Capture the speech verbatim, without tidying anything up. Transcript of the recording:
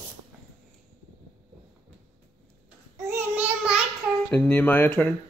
Okay, Nehemiah turn. Is Nehemiah turn?